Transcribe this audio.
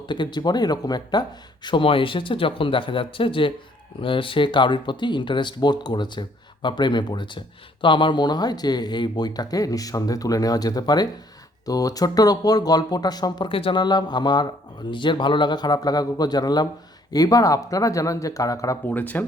প্রত্যেকের জীবনে এরকম একটা সময় এসেছে যখন দেখা যাচ্ছে যে সে কারোর প্রতি ইন্টারেস্ট বোধ করেছে বা প্রেমে পড়েছে। তো আমার মনে হয় যে এই বইটাকে নিঃসন্দেহে তুলে নেওয়া যেতে পারে। তো ছোট্টর ওপর গল্পটা সম্পর্কে জানালাম, আমার নিজের ভালো লাগা খারাপ লাগাগুলো জানালাম। এইবার আপনারা জানান যে কারা কারা পড়েছেন।